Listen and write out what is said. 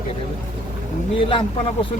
केलेलं. मी लहानपणापासून.